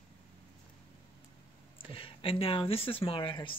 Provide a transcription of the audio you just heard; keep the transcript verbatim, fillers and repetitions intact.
And now this is Mara herself.